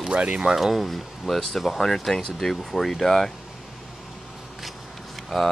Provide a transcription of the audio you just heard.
Writing my own list of 100 things to do before you die.